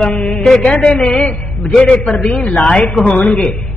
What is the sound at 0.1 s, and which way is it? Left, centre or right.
A man's voice, centre.